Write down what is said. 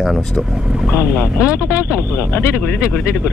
あの人。わかんない。この男の人もそうじゃん。あ、出てくる出てくる出てくる。